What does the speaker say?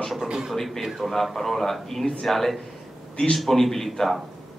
Soprattutto, ripeto la parola iniziale, disponibilità.